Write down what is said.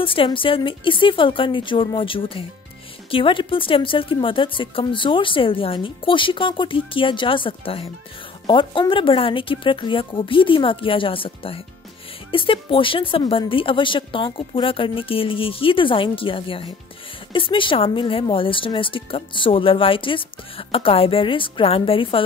Stem cell में इसी फल का निचोड़ मौजूद है। केवा triple stem cell की मदद से कमजोर सेल यानी कोशिकाओं को ठीक किया जा सकता है और उम्र बढ़ाने की प्रक्रिया को भी धीमा किया जा सकता है। इसे पोषण संबंधी आवश्यकताओं को पूरा करने के लिए ही डिजाइन किया गया है। इसमें शामिल है Malus domestica, solar vitis, acai berries, cranberry फल।